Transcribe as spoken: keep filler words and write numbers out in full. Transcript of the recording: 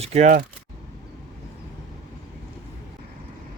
Gel.